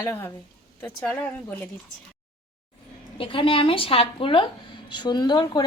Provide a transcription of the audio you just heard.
ভালো হবে। তো চলো আমি বলে দিচ্ছি। এখানে আমি শাকগুলো সুন্দর করে।